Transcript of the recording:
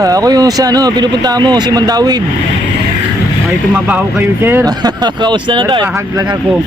Ako yung sa ano, pinupunta mo, si Mandawid. Ay, tumabaho kayo, sir. Kamusta na tayo? Pahag lang ako.